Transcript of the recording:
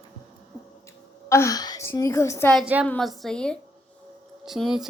Ah, şimdi göstereceğim masayı. Şimdi.